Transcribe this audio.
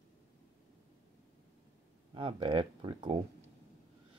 Not bad, pretty cool.